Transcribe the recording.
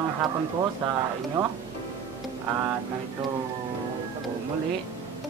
Hapon po sa inyo. At narito po muli.